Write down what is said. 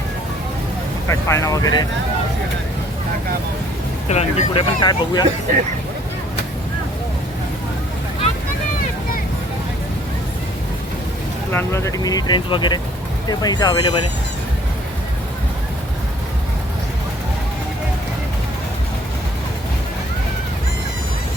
आकाश पाळणा वगैरे. चला, आणखी पुढे पण काय बघूया. लहान मुलांसाठी मिनी ट्रेन्स वगैरे ते पण इथे अवेलेबल आहे.